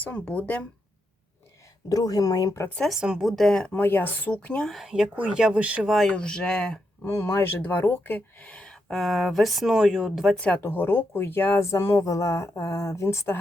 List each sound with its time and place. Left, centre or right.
0.0 s speech: centre
1.9 s speech: left
3.0 s a woman's voice: centre
3.7 s speech: left
4.6 s a woman's voice: centre
5.1 s speech: centre
6.1 s speech: centre
7.0 s speech: left; by 10.3 s centre
10.3 s speech: centre; by 13.3 s left